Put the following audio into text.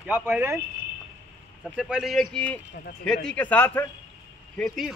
क्या पहले सबसे पहले ये कि खेती के साथ खेती।